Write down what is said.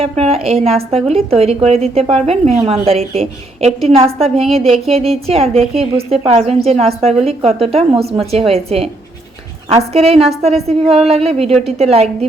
আপনারা এই নাস্তাগুলি তৈরি করে দিতে পারবেন মেহমানদারিতে। একটি নাস্তা ভেঙে দেখিয়ে দিচ্ছি, আর দেখেই বুঝতে পারবেন যে নাস্তাগুলি কতটা মুচমুচে হয়েছে। আজকের এই নাস্তা রেসিপি ভালো লাগলে ভিডিওটিতে লাইক দিবেন।